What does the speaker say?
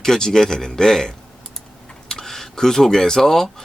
느껴지게 되는데, 그 속에서